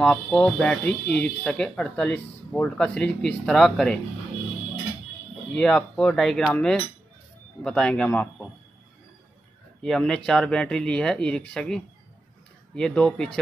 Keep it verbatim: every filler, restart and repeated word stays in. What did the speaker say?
आपको battery e rickshaw के अड़तालीस वोल्ट का सीरीज किस तरह करें, ये आपको डायग्राम में बताएंगे हम आपको। ये हमने चार बैटरी ली है ई रिक्शा की, ये दो पीछे।